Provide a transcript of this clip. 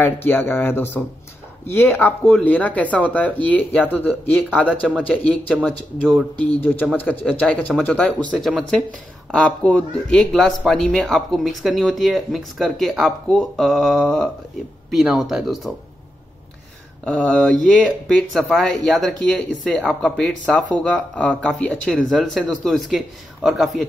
Add किया गया है दोस्तों। ये आपको लेना कैसा होता है, ये या तो एक आधा चम्मच या एक चम्मच जो चम्मच का चाय का चम्मच होता है उससे चम्मच से आपको एक ग्लास पानी में आपको मिक्स करनी होती है। मिक्स करके आपको पीना होता है दोस्तों। ये पेट सफा है, याद रखिए, इससे आपका पेट साफ होगा। काफ़ी अच्छे रिजल्ट्स हैं दोस्तों इसके और काफ़ी।